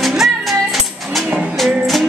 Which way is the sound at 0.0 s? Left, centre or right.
Centre.